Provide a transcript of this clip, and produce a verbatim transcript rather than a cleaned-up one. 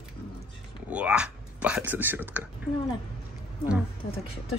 Ła, palce do środka. No ale no, to tak się, to